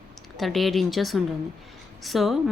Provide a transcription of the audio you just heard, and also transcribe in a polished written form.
38 inches ఉంటుంది. So.